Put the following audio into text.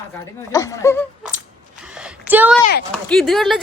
ચેવું હે? કીધું એટલે.